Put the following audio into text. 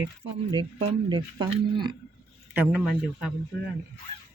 ด็กปั๊มเด็กปั๊มเด็กปั๊ม เติมน้ำมันอยู่ค่ะเพื่อนๆ